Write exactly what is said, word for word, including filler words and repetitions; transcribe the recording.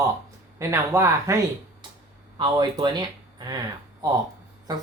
แนะนำว่าให้ เอาไอ้ตัวเนี้ยอ่าออกสัก